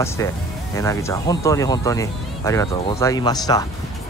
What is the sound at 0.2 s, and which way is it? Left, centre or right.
Speech, centre.